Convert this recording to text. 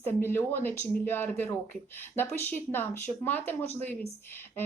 Мільйони чи мільярди років. Напишіть нам, щоб мати можливість.